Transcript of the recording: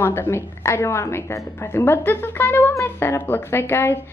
I didn't want to make that depressing, but this is kind of what my setup looks like, guys.